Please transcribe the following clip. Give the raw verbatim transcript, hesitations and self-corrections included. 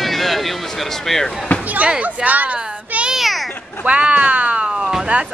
Look at that, he almost got a spare. Good He almost job. got a spare. Wow, that's